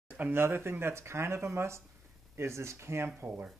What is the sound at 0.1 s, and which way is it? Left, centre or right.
Speech, right.